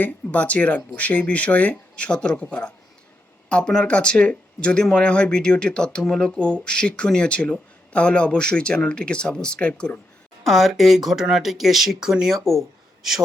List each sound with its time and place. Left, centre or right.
0.0 s speech: centre
10.4 s speech: centre